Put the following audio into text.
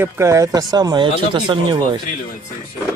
Крепкая это самое, я что-то сомневаюсь. Отстреливается и все.